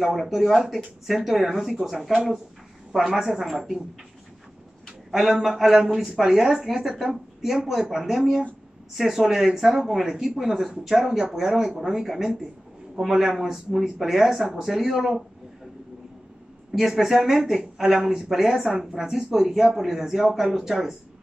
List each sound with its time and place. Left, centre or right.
0.0 s speech: centre
3.1 s speech: centre
5.1 s speech: centre
16.7 s speech: centre